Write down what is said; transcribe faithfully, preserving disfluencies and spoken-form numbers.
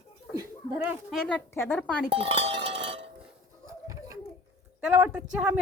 धरे हे लठ्ठ्या, धर पाणी पी. त्याला वाटतं चहा.